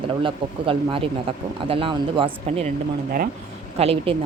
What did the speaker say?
அதில் உள்ள பொக்குகள் மாதிரி மிதக்கும். அதெல்லாம் வந்து வாஷ் பண்ணி 2-3 தரம் கழுவிட்டு இந்த.